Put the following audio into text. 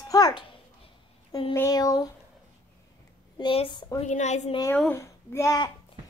Part. Mail, this, organized mail, that.